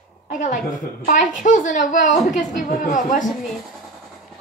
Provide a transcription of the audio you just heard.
I got like 5 kills in a row because people were rushing me.